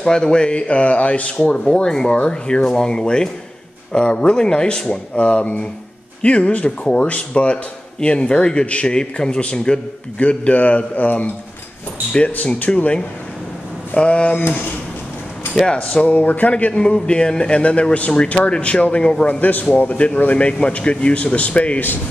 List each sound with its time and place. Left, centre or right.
0.0 s a man's voice: centre
15.5 s a man's voice: centre
16.8 s a man's voice: centre
19.2 s a man's voice: left